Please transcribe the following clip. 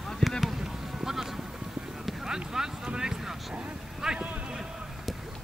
Walcz, walcz, dobra, ekstra. Daj!